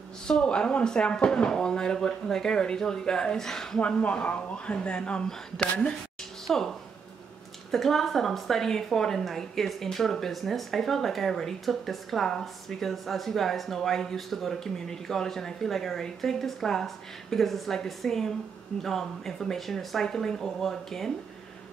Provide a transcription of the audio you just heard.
So I don't want to say I'm pulling an all-nighter, but like I already told you guys, one more hour and then I'm done. So the class that I'm studying for tonight is Intro to Business. I felt like I already took this class because, as you guys know, I used to go to community college, and I feel like I already take this class because it's like the same information recycling over again.